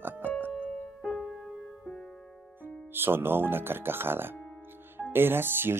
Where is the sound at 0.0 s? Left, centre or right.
Right.